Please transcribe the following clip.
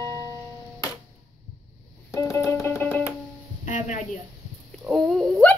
I have an idea. What?